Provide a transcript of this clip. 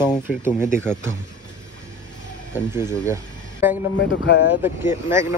हूँ, फिर तुम्हें दिखाता हूँ। कंफ्यूज हो गया। मैग्नम में तो खाया है धक्के, मैग्नम।